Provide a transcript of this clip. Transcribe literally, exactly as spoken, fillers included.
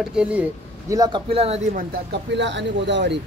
केली आहे, जिला कपिला नदी म्हणतात. कपिला आणि गोदावरी.